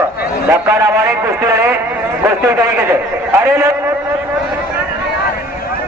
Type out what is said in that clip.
धक्का ना मारे, कुश्ती लड़े कुश्ती तरीके से। अरे।